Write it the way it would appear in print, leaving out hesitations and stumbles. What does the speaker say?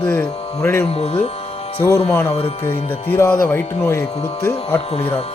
முறையிடும் போது சிவபெருமான் அவருக்கு இந்த தீராத வயிற்று நோயை கொடுத்து ஆட்கொள்கிறார்.